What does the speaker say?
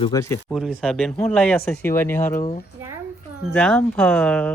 કરશે. પૂર્વી સાબેન શું લાયા છે શિવાની હારું? જામફળ.